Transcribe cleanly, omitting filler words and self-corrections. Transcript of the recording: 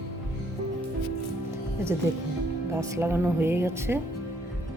এই যে দেখুন, গাছ লাগানো হয়ে গেছে।